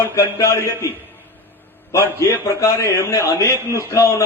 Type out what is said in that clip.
કંટાળી હતી, પણ જે પ્રકારે એમણે અનેક નુસ્ખાઓના